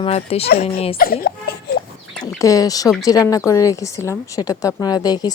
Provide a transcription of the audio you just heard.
ক্যামেরাতে সেরে নিয়েছি। কালকে সবজি রান্না করে রেখেছিলাম, সেটা তো আপনারা দেখেছেন।